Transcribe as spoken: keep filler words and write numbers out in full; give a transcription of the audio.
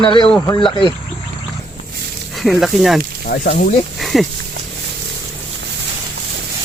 Na rin, oh, ang laki. Ang laki niyan. Ah, isang huli.